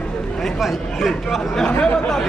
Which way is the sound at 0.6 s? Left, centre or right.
Centre.